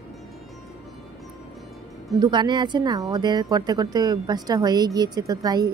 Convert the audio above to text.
দোকানে আছে না, ওদের করতে করতে অভ্যাসটা হয়েই গিয়েছে, তো তাই।